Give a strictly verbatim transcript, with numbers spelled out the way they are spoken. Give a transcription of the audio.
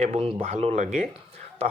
এবং ভালো লাগে।